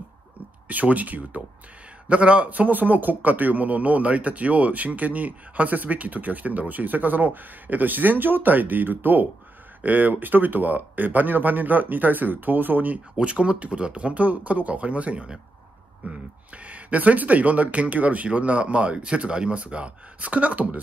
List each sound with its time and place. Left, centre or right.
0.7 s a man's voice: right
13.2 s speech: right